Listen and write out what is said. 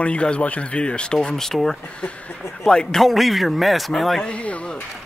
One of you guys watching this video stole from the store. Like, don't leave your mess, man. Like, here, look.